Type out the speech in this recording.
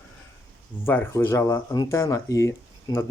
Вверх лежала антена і над